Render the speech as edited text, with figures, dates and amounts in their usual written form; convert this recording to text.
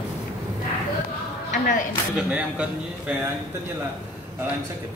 Anh ơi, em Cái việc đấy em cân nhé, về anh tất nhiên là anh sẽ kiểm.